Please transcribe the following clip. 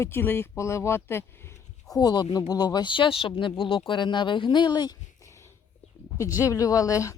Хотіли їх поливати, холодно було весь час, щоб не було кореневих гнилей. Підживлювали.